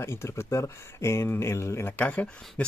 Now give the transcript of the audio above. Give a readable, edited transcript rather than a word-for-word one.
Interpretar en la caja. Es